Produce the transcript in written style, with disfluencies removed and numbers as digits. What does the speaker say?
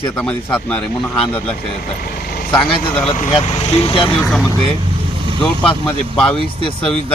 शेतामध्ये साचणार आहे, म्हणून हा अंदाज लक्षात यायचा. सांगायचं झालं तर ह्या 3-4 दिवसामध्ये जवळपास म्हणजे 22 ते 26.